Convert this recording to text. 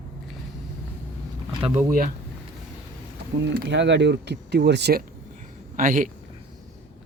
आता बघूया आपण ह्या गाडीवर किती वर्ष आहे.